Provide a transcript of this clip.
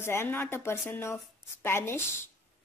I am not a person of Spanish.